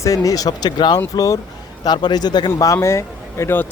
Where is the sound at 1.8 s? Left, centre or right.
Left.